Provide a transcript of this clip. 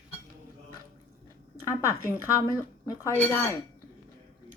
อ้าปากกินข้าวไม่ค่อยได้